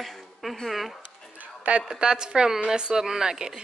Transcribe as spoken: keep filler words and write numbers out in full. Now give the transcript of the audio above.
Mm-hmm. That, that's from this little nugget.